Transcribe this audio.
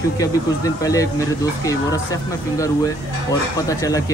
क्योंकि अभी कुछ दिन पहले एक मेरे दोस्त के इवोरा सेफ में फिंगर हुए और पता चला कि।